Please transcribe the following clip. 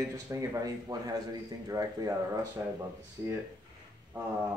Interesting. If anyone has anything directly out of Russia, I'd love to see it.